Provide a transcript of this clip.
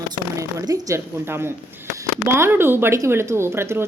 దినోత్సవం అనేటువంటిది జరుపుకుంటాము. బాలుడు బడికి వెళుతూ ప్రతిరోజు.